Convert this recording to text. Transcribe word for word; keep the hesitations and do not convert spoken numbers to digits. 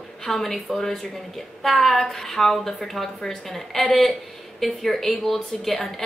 How many photos you're gonna get back, how the photographer is gonna edit, if you're able to get an